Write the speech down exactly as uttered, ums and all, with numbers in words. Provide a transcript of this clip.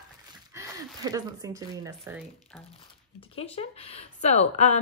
There doesn't seem to be necessarily um, indication. So, um,